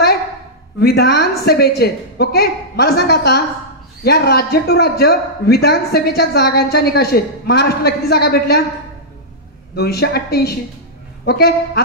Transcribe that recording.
आहे? विधानसभेचे. ओके, मला सांगा आता या राज्य टू राज्य विधानसभेच्या जागांच्या निकाशे महाराष्ट्राला किती जागा भेटल्या? 288. ओके.